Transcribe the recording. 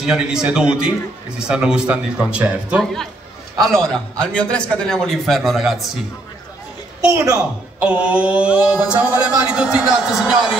Signori lì seduti che si stanno gustando il concerto. Allora, al mio tre scateniamo l'inferno, ragazzi. Uno! Oh, facciamo con le mani tutti in alto, signori.